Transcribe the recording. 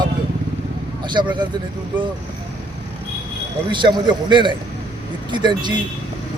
लाभलं. अशा प्रकारचं नेतृत्व भविष्यामध्ये होणे नाही इतकी त्यांची.